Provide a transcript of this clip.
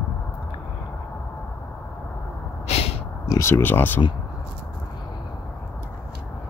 Lucy was awesome.